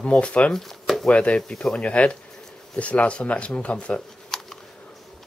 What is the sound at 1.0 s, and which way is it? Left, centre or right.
Speech, left.